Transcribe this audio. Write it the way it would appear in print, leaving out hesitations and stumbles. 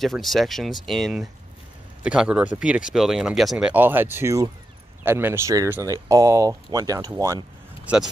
Different sections in the Concord Orthopedics building, and I'm guessing they all had two administrators and they all went down to one. So that's